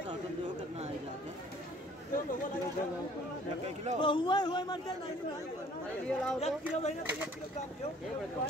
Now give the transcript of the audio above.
तो कितना आ जाता है? तो हुआ मरते नहीं। 1 किलो महीना तो 1 किलो काम दियो।